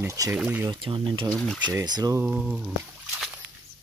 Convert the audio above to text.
Niam tsev wb yuav coj nej nrog wb mus tsev xwb lauj.